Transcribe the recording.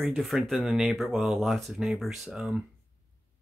Very different than the neighbor. Well, lots of neighbors.